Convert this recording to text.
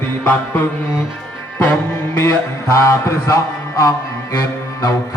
ទីបានពឹង ពុំមានថាព្រះសង្ឃអង្គអិននៅ។